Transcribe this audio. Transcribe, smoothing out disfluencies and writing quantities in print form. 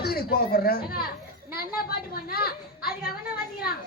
எதுக்கு நீ கோவப்படுற? ஏங்க, நான் என்ன பாட்டு பண்ணா அதுக்கு அவன் என்ன வாசிக்கிறான்?